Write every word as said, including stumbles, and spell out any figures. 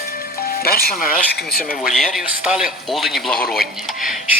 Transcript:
Першими мешканцями вольєрів стали олені благородні.